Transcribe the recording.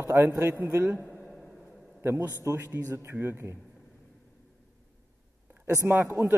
Eintreten will, der muss durch diese Tür gehen. Es mag